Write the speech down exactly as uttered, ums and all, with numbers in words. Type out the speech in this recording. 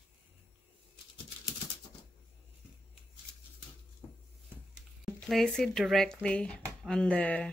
Place it directly on the